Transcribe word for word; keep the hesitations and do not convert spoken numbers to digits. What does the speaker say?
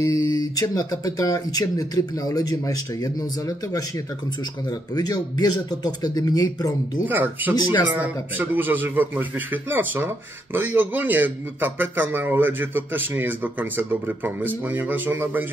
Ciemna tapeta i ciemny tryb na OLEDzie ma jeszcze jedną zaletę, właśnie taką, co już Konrad powiedział, bierze to to wtedy mniej prądu tak, przedłuża, niż jasna tapeta. Przedłuża żywotność wyświetlacza. No i ogólnie tapeta na OLEDzie to też nie jest do końca dobry pomysł, ponieważ ona będzie